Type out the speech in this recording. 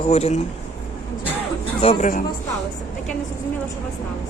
Гуріна. Добре. Що у вас сталося? Таке не зрозуміло, що у вас сталося.